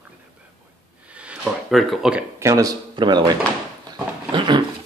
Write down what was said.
Look at that bad boy. All right, very cool. Okay, counters, put them out of the way.